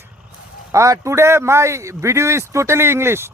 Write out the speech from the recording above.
Today my video is totally English.